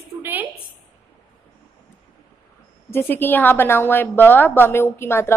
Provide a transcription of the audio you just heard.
Students, जैसे कि यहाँ बना हुआ है ब, ब में ऊ की मात्रा।